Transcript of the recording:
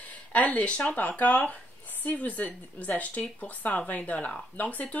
Alléchante encore si vous achetez pour 120 $. Donc, c'est